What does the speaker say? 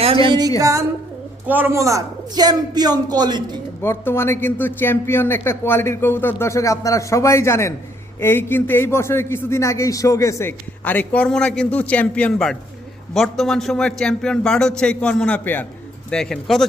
American কর্মনা champion quality. বর্তমানে কিন্তু champion একটা কোয়ালিটির কবুতর দর্শক আপনারা সবাই জানেন। এই কিন্তু এই বছরের কিছুদিন আগেই শো গেছে। আর এই কর্মনা কিন্তু চ্যাম্পিয়ন বার্ড, বর্তমান সময়ের চ্যাম্পিয়ন বার্ড হচ্ছে এই কর্মনা পেয়ার। দেখেন কত।